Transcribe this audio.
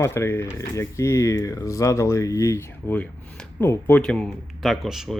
Які задали їй ви. Ну, потім також ви.